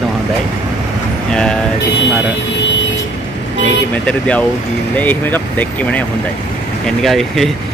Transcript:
හොඳයි. කිසිම අර මේකේ මෙතනදී අවු ගිහිල්ලා එහෙම එකක් දැක්කෙම නෑ, හොඳයි. කියන්නේ නිකන්.